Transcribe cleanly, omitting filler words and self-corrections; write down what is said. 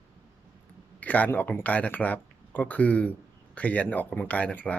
การออกกำลังกายนะครับ ก็คือขยันออกกำลังกายนะครับ